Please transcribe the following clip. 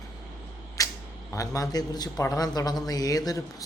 മഹാത്മാഗാന്ധിയെക്കുറിച്ച് പഠനം തുടങ്ങുന്ന ഏതൊരു